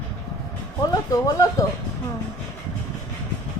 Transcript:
হলো তো, হলো তো। হুম।